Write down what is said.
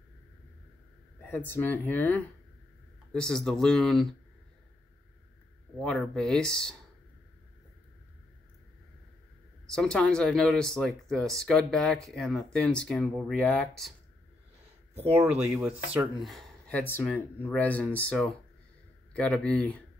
Head cement here. This is the Loon water base. Sometimes I've noticed like the Scudback and the thin skin will react poorly with certain head cement and resins, so gotta be